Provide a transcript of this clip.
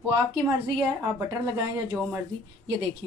वो आपकी मर्ज़ी है, आप बटर लगाएं या जो मर्ज़ी। ये देखें।